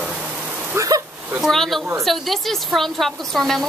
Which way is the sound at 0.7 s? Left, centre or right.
Right.